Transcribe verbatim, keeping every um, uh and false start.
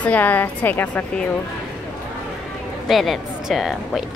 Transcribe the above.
It's gonna take us a few minutes to wait.